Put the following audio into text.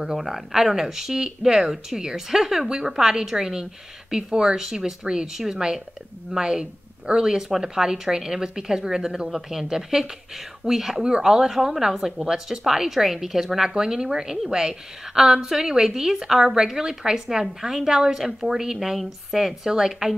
Going on. I don't know. No, 2 years. We were potty training before she was 3. She was my earliest one to potty train, and it was because we were in the middle of a pandemic. We were all at home, and I was like, well, let's just potty train because we're not going anywhere anyway. So anyway, these are regularly priced now $9.49. So like, I